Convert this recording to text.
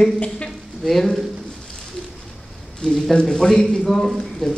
Del militante político, del